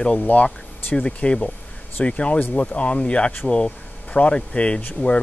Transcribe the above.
It'll lock to the cable. So you can always look on the actual product page where